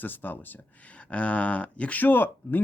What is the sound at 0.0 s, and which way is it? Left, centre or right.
Speech, left.